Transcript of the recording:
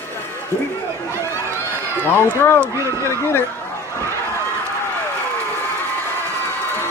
Long throw. Get it, get it, get it.